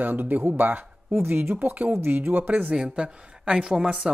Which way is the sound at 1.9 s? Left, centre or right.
Right.